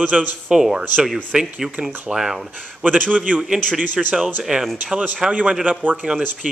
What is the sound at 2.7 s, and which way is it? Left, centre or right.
A man's voice, right.